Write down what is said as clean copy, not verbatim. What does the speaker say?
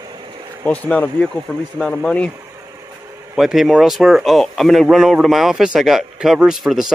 Most amount of vehicle for least amount of money. Why pay more elsewhere? Oh, I'm gonna run over to my office. I got covers for the